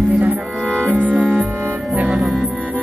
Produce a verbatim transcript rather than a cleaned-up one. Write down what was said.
To je ono.